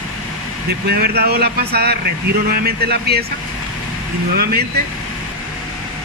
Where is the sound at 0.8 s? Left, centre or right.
Right.